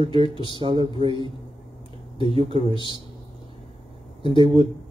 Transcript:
Order to celebrate the Eucharist. And they would